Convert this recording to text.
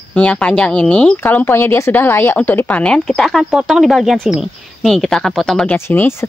Ini yang panjang ini, kalau umpamanya dia sudah layak untuk dipanen, kita akan potong di bagian sini. Nih, kita akan potong bagian sini.